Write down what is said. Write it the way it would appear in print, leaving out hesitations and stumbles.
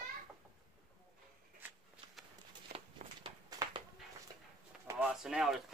Alright, so now I'll just